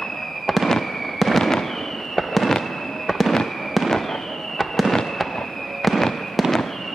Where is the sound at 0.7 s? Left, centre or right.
Centre.